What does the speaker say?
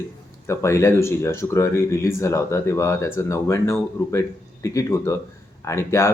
तर पहिल्या दिवशी जेव्हा शुक्रवारी रिलीज झाला होता तेव्हा त्याचं 99 रुपये तिकीट होतं आणि त्या.